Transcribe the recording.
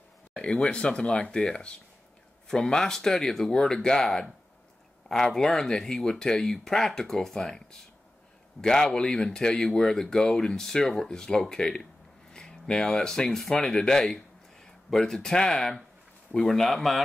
It went something like this. From my study of the Word of God, I've learned that He will tell you practical things. God will even tell you where the gold and silver is located. Now, that seems funny today, but at the time, we were not miners.